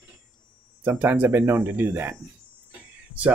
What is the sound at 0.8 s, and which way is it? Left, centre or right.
Speech, right.